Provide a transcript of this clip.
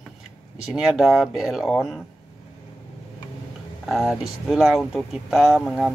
Di sini ada BL on. Nah, disitulah untuk kita mengambil.